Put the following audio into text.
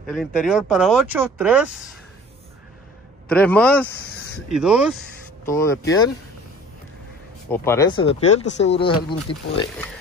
El interior para 8, 3, 3 más y 2, todo de piel. O parece de piel, de seguro es algún tipo de...